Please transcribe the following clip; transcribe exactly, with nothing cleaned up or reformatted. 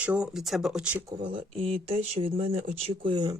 Що від себе очікувала, і те, що від мене очікує.